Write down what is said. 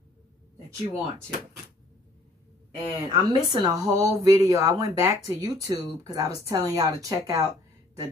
that you want to. And I'm missing a whole video. I went back to YouTube because I was telling y'all to check out the